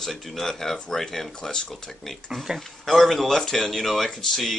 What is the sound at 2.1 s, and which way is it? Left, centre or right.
Speech, centre.